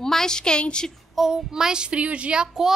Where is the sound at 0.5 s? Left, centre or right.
Left.